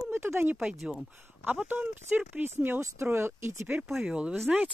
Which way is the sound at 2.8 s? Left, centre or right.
Right.